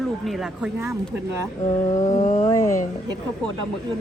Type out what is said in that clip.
รูปนี่ล่ะค่อยงามเพิ่นว่า โอ้ย เห็นข้าวโพดเอามืออื่น